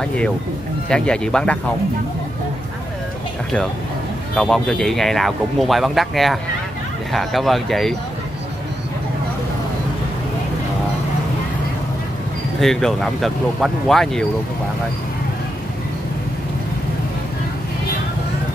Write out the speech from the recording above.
Nhiều. Sáng giờ chị bán đắt không? Đắt được. Cầu mong cho chị ngày nào cũng mua mai bán đắt nha. Dạ, cảm ơn chị. Thiên đường ẩm thực luôn, bánh quá nhiều luôn các bạn ơi.